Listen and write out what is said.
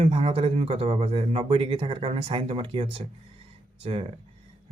ভাঙাও, তাহলে তুমি কত পাবা? যে 90 ডিগ্রি থাকার কারণে সাইন তোমার কি হচ্ছে যে